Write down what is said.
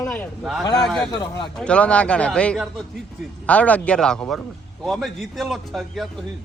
ચલો, ના ગણાય ભાઈ. 11 તો ઠીક છે. હારો, 11 રાખો, બરોબર. તો અમે જીતેલો જ છે, 11 તો ઠીક.